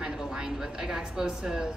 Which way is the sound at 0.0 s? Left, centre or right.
Centre.